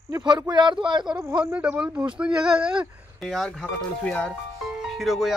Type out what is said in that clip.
नि फर्को यार, तू आए करो फोन में डबल भूस तो नहीं है यार, घा कटण छु यार, फिर गो।